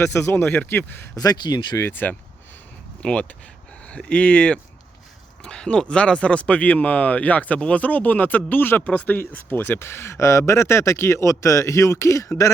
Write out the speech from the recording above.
Сезон огірків закінчується. От. І, ну, зараз розповім, як це було зроблено. Це дуже простий спосіб. Берете такі от гілки.